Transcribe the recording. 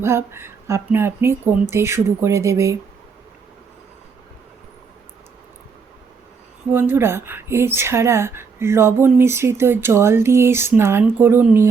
প্রভাব আপনা আপনি কমতে শুরু করে দেবে। বন্ধুরা, এছাড়া লবণ মিশ্রিত জল দিয়ে স্নান করুন।